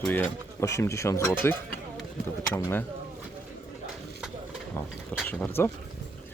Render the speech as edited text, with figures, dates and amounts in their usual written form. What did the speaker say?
Kosztuje 80 zł. To wyciągnę. O, proszę bardzo.